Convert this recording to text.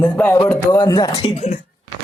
पाया पडतो आणि जातो इथनं.